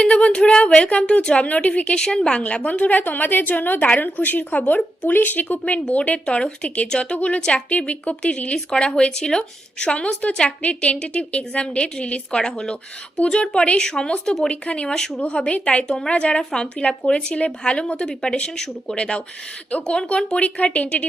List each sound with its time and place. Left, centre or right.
0.0 s a woman's voice: left
2.0 s speech: centre
2.4 s a woman's voice: left
14.5 s a woman's voice: left
14.9 s speech: centre
15.2 s a woman's voice: left
16.4 s a woman's voice: centre